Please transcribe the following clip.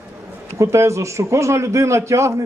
Таку тезу, що кожна людина тягне.